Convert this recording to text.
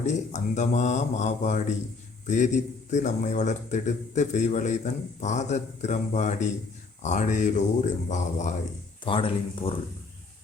அந்தமா மாபாடி பேதித்து நம்மை வளர்த்தெடுத்த பெய்வளைதன் பாதத் திறம்பாடி ஆடேலோர் எம்பாவாய். பாடலின் பொருள்.